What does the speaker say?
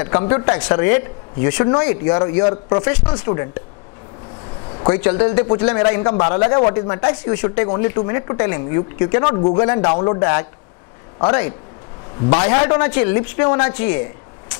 Compute tax rate, you should know it, you are professional student. कोई चलते चलते पूछ ले मेरा इनकम 12 लाख है, what is my tax, you should take only 2 minute to tell him. You can not Google and download the act. Alright, by heart होना चाहिए, lips पे होना चाहिए।